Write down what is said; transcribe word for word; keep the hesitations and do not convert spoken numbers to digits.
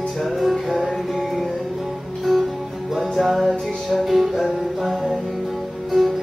เธอเคยได้ยิน วาจาที่ฉันเอ่ยไป